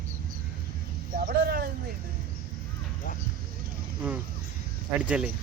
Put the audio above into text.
അവിടെ ഒരാൾ. അടിച്ചല്ലേ?